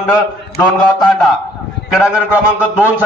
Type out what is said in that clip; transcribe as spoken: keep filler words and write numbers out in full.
मंडळ डोणगाव तांडा. क्रीडांगण क्रमांक दोन.